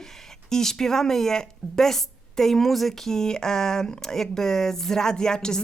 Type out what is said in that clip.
I śpiewamy je bez tej muzyki jakby z radia czy z